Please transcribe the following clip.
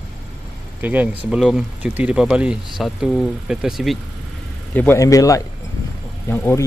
Okay geng, sebelum cuti Deepavali, satu kereta Civic dia buat ambient light yang ori.